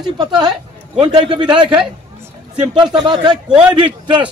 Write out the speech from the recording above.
जी पता है कौन टाइप के विधायक है? सिंपल सा बात है, कोई भी ट्रस्ट।